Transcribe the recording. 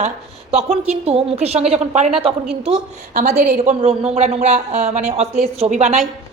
তখন কিন্তু মুখের সঙ্গে যখন পারে না, তখন কিন্তু আমাদের এইরকম নোংরা নোংরা মানে অশ্লীল ছবি বানায়।